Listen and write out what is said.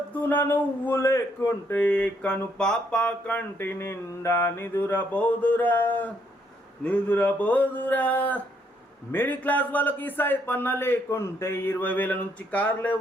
పొద్దున నువ్వు లేకుంటే కను పాప కంటి నిండా నిదురపోదురా, నిదురపోదురా. మిడిల్ క్లాస్ వాళ్ళకి సైపన్న లేకుంటే 20,000 నుంచి కార్లే.